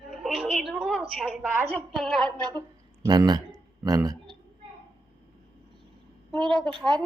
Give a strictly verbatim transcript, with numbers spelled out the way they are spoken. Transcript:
మీరు చాలా బాగా చెప్తున్నారు. నాన్న నాన్న. మీరు ఒకసారి.